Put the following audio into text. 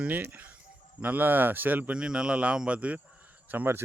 பண்ணி நல்லா சேல் பண்ணி நல்லா லாபம் பார்த்து சம்பாரிச்சு.